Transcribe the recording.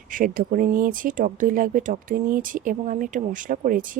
সেদ্ধ করে নিয়েছি। টক দই লাগবে, টক দই নিয়েছি এবং আমি একটা মশলা করেছি।